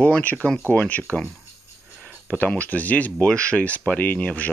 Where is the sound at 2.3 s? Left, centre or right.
Centre.